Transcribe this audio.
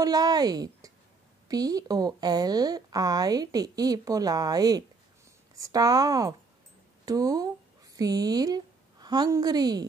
Polite. P-O-L-I-T-E, polite. Starve, to feel hungry.